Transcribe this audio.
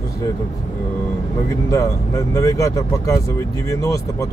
Этот, навигатор показывает 90, потом.